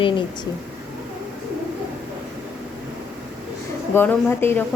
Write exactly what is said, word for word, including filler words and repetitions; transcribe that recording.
নিচ্ছি। গরম ভাতে এইরকম।